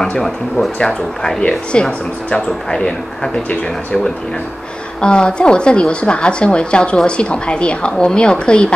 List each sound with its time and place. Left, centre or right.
0.7 s speech: centre
1.4 s a woman's voice: left
5.0 s a woman's voice: centre